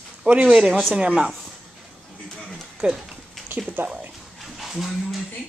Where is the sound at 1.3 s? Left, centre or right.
Centre.